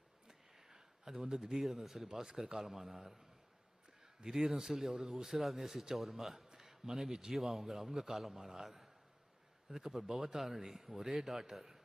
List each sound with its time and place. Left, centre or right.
0.3 s a sound: centre
1.6 s speech: centre
2.0 s speech: centre
7.3 s speech: centre